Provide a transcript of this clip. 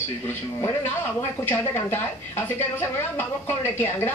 Sí, próximamente. Bueno, nada, vamos a escucharte cantar. Así que no se muevan, vamos con Lekian.